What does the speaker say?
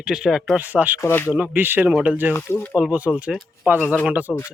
একটি ট্র্যাক্টর চাষ করার জন্য 20-এর মডেল যেহেতু অল্প চলছে, 5000 ঘন্টা চলছে।